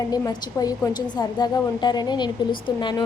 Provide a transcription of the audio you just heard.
అన్నీ మర్చిపోయి కొంచెం సరదాగా ఉంటారని నేను పిలుస్తున్నాను.